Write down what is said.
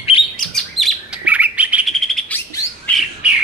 (no speech)